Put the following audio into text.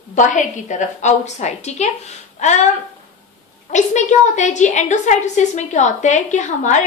बाहर की तरफ, आउटसाइड, ठीक है। इसमें क्या होता है जी, एंडोसाइटोसिस में क्या होता है कि हमारे